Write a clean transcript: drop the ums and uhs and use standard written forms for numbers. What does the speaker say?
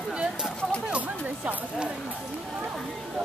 觉得他们会有问的小的。